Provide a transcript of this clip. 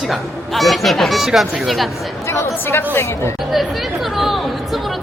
아, 3시간. 3시간째 기다리고. 3시간째. 지금 지각생이들. 근데 스위트룸 유튜브로.